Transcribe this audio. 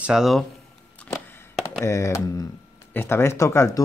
Esta vez toca el